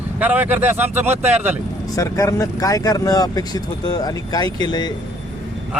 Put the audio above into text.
कारवाई करते असं आमचं मत तयार झालं. सरकारनं काय करणं अपेक्षित होतं आणि काय केलंय?